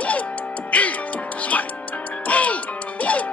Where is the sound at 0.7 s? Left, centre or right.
Left.